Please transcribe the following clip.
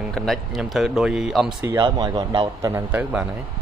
Connect ខ្ញុំធ្វើដូច MC ឲ្យមកឲ្យគាត់ដោតទៅហ្នឹងទៅបានហើយ។